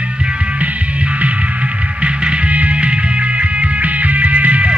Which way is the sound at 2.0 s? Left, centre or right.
Right.